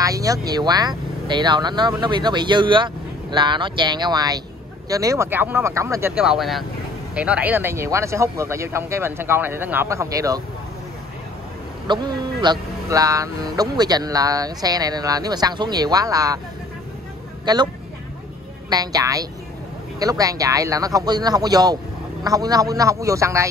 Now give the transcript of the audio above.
Với nhớt nhiều quá thì đầu nó bị dư á là nó tràn ra ngoài. Chứ nếu mà cái ống nó mà cắm lên trên cái bầu này nè thì nó đẩy lên đây nhiều quá, nó sẽ hút ngược lại vô trong cái bình xăng con này thì nó ngợp, nó không chạy được. Đúng lực là đúng quy trình là xe này là nếu mà xăng xuống nhiều quá là cái lúc đang chạy là nó không có vô xăng đây.